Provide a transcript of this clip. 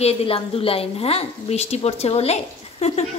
দিলাম দু লাইন, হ্যাঁ বৃষ্টি পড়ছে বলে।